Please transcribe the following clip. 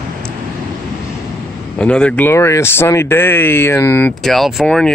Another glorious sunny day in California.